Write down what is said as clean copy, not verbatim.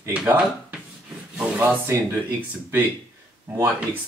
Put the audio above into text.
Égale donc racine de xb moins x.